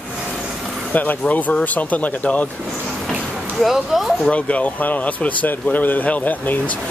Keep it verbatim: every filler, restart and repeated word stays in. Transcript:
That like Rover or something, like a dog? Rogo? Rogo. I don't know. That's what it said, whatever the hell that means.